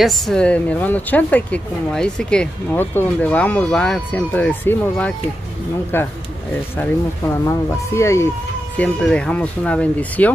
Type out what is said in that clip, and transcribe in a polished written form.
Es mi hermano Chenta, y que como ahí sí que nosotros donde vamos, va, siempre decimos, va, que nunca salimos con las manos vacías y siempre dejamos una bendición.